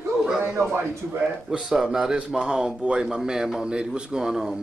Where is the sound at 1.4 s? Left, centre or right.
Centre.